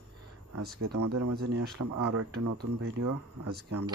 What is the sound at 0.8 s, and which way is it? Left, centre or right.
Speech, right.